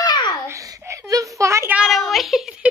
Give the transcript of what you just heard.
The fly got away.